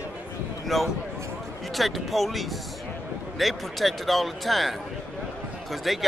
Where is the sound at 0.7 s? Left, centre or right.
Centre.